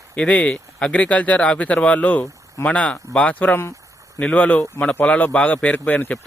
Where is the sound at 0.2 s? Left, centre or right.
Centre.